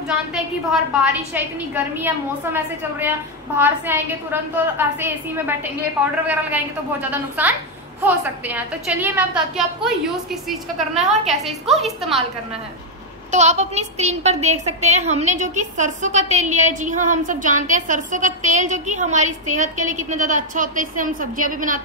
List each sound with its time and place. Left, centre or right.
0.7 s a woman's voice: centre
13.3 s a woman's voice: right